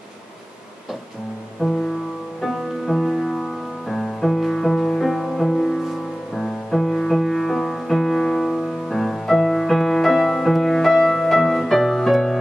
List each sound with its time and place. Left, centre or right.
1.6 s music: centre
2.9 s music: centre